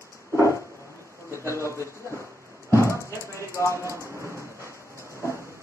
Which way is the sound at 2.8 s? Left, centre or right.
Right.